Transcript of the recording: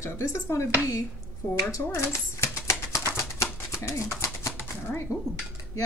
So this is going to be for Taurus. Okay. All right. Ooh.